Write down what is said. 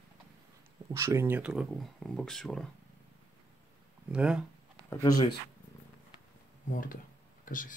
Ушей нету, как у боксера. Да? Покажись. Морда, покажись.